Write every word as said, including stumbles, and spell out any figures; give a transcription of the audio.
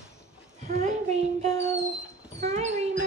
Hi, Rainbow. Hi, Rainbow.